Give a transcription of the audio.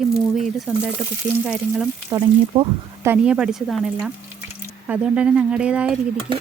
Move ചെയ്ത് സ്വന്തമായിട്ട് കുക്കിങ്ങും കാര്യങ്ങളും തുടങ്ങിയപ്പോൾ തനിയെ പഠിച്ചതാണെല്ലാം. അതുകൊണ്ട് തന്നെ ഞങ്ങളുടേതായ രീതിക്ക്.